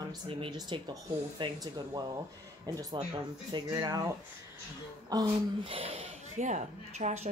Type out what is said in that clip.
Honestly, may just take the whole thing to Goodwill and just let them figure it out. Yeah, trash.